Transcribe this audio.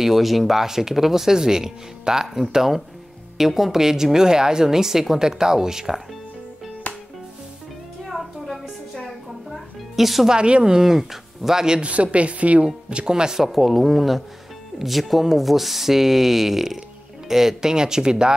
Hoje embaixo aqui para vocês verem, tá? Então, eu comprei de R$ 1.000, eu nem sei quanto é que tá hoje, cara. Que altura me sugere comprar? Isso varia muito, varia do seu perfil, de como é sua coluna, de como você tem atividade.